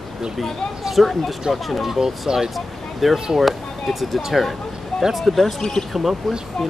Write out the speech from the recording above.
There'll be certain destruction on both sides. Therefore, it's a deterrent. That's the best we could come up with.